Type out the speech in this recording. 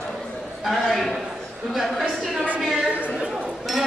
All right, we've got Kristen over here. We got